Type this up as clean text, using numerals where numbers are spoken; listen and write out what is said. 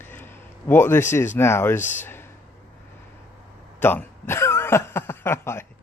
What this is now is done.